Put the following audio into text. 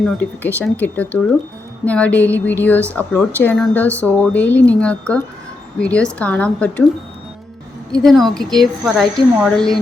Notification കിട്ടത്തുള്ളൂ. ഞങ്ങൾ daily videos upload ചെയ്യുന്നുണ്ട്. സോ ഡെയിലി നിങ്ങൾക്ക് വീഡിയോസ് കാണാൻ പറ്റും. ഇത് നോക്കിക്കേ, വെറൈറ്റി മോഡലിൽ.